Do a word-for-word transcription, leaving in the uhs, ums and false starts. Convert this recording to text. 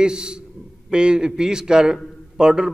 Piece कर powder.